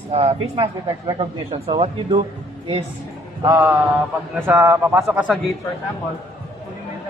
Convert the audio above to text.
Face mask detects recognition. So what you do is, pag papasok ka sa gate, for example, kunin mo yung